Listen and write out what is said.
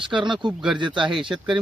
करणं खूप गरजेचं आहे. शेतकरी.